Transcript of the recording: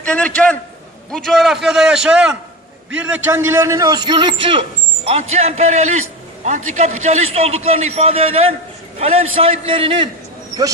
Denirken bu coğrafyada yaşayan bir de kendilerinin özgürlükçü, anti-emperyalist, anti-kapitalist olduklarını ifade eden kalem sahiplerinin